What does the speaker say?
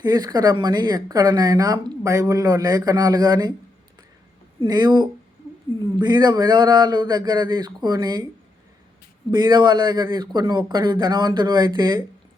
తీసుకురమ్మని ఎక్కడనైనా బైబిల్లో లేఖనాలు కానీ, నీవు బీద విధవరాలు దగ్గర తీసుకొని, బీద వాళ్ళ దగ్గర తీసుకొని నువ్వు ఒక్కడివి ధనవంతుడు అయితే.